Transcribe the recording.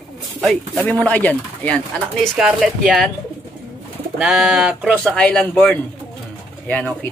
Ay, tabi muna kayo dyan. Ayan, anak ni Scarlett yan na cross sa Island Born. Ayan, okay.